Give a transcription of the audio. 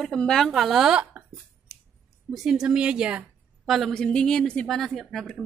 Berkembang kalau musim semi aja. Kalau musim dingin, musim panas nggak pernah berkembang.